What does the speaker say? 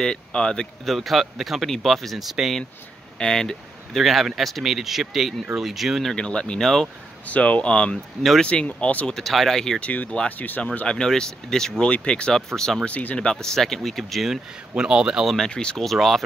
The company Buff is in Spain, and they're gonna have an estimated ship date in early June. They're gonna let me know. So noticing also with the tie-dye here too, the last two summers, I've noticed this really picks up for summer season about the second week of June when all the elementary schools are off.